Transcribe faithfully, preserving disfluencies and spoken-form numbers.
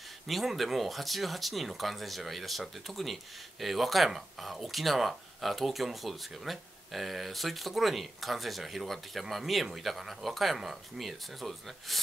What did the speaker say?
日本でもはちじゅうはちにんの感染者がいらっしゃって、特に、えー、和歌山、沖縄、東京もそうですけどね、えー、そういったところに感染者が広がってきた。まあ、三重もいたかな。和歌山、三重ですね。そうですね。